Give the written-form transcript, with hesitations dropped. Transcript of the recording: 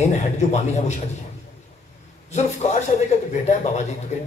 Head जो बानी है वो शाह जी है। जुल्फ़िकार शाह जी का एक बेटा है बाबा जी, तकरीबन।